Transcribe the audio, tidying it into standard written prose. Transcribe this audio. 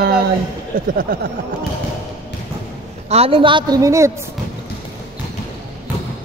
Anim na, 3 minutes.